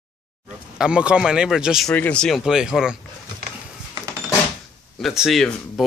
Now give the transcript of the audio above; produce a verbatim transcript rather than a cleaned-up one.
I'm gonna call my neighbor just so you can see him play. Hold on. Let's see if.